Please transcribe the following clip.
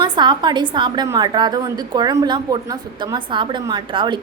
சாப்பாடே சாப்பிட மாட்றா. அதை வந்து குழம்புலாம் போட்டுனா சுத்தமாக சாப்பிட மாட்றா. அவளுக்கு.